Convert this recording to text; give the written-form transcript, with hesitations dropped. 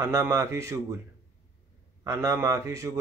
আনা মাফি সুগুল। আনা মাফি সুগুল।